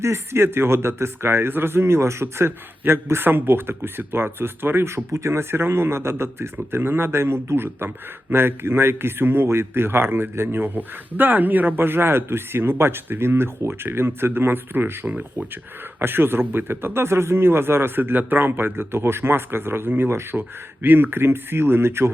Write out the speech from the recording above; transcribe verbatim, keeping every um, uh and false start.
Весь світ його дотискає. І зрозуміло, що це якби сам Бог таку ситуацію створив, що Путіна все одно треба дотиснути. Не треба йому дуже там на, як, на якісь умови йти гарні для нього. Да, мира бажають усі. Ну, бачите, він не хоче. Він це демонструє, що не хоче. А що зробити? Тоді зрозуміло зараз і для Трампа, і для того ж Маска зрозуміло, що він, крім сили, нічого.